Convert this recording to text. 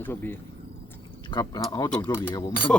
โชคดี ครับเขาต้องโชคดีครับผม